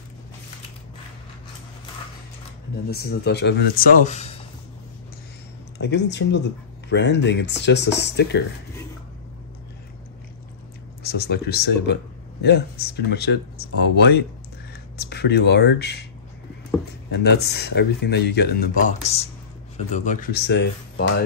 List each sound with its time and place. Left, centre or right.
2.9 s speech: left
5.8 s speech: left
11.0 s speech: left
17.1 s speech: left